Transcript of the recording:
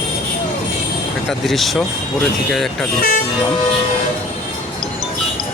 একটা দৃশ্য, উপরে থেকে একটা দৃশ্য নিলাম।